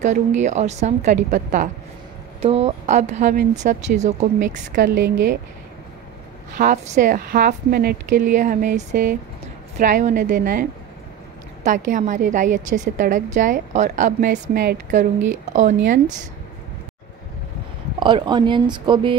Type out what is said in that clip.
करूँगी और सम कड़ी पत्ता। तो अब हम इन सब चीज़ों को मिक्स कर लेंगे। हाफ मिनट के लिए हमें इसे फ्राई होने देना है ताकि हमारी राई अच्छे से तड़क जाए। और अब मैं इसमें ऐड करूँगी ऑनियंस, और ऑनियंस को भी।